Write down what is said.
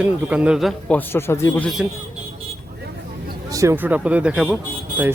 দোকানদাররা পসরা সাজিয়ে বসেছেন, সে অংশটা আপনাদের দেখাবো, তাই।